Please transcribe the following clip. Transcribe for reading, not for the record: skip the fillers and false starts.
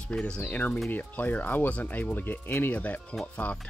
Speed as an intermediate player, I wasn't able to get any of that 0.5